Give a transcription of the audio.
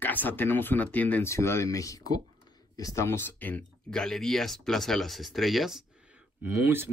Casa, tenemos una tienda en Ciudad de México. Estamos en Galerías Plaza de las Estrellas, muy,